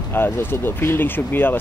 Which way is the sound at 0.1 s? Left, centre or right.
Left.